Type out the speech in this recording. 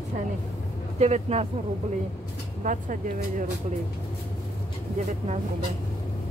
Ceny 19 rublí, 29 rublí, 19 rublí.